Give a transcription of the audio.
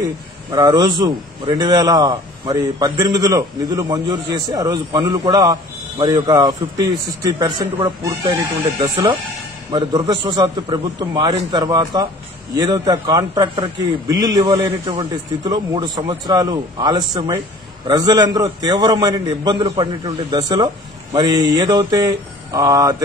మరి ఆ రోజు 2018లో నిధులు మంజూరు చేసి ఆ రోజు పనులు కూడా మరి ఒక 50-60% కూడా పూర్తయినటువంటి దశలో మరి దురదృష్టవశాత్తు ప్రభుత్వం మారిన తర్వాత ఏదైతే కాంట్రాక్టర్ కి బిల్లులు ఇవ్వలేనటువంటి స్థితిలో 3 సంవత్సరాలు ఆలస్యమై ప్రజలందరూ తీవ్రమైన ఇబ్బందులు పడినటువంటి దశలో మరి ఏదైతే.